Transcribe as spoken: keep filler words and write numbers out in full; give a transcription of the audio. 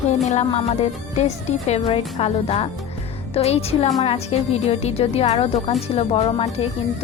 খেয়ে নিলাম আমাদের টেস্টি ফেভারিট ফালুদা। তো এই ছিল আমার আজকের ভিডিওটি। যদিও আরও দোকান ছিল বড় মাঠে, কিন্তু।